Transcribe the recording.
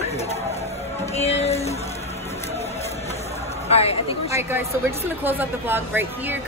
And all right, I think we're all right, guys. So we're just gonna close out the vlog right here.